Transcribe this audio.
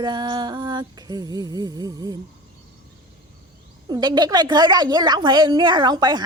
รักคืน เด็กๆไม่เคยได้ยินหลังเพลงเนี่ยลองไปหา